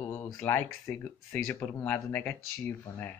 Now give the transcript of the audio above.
Os likes seja por um lado negativo, né?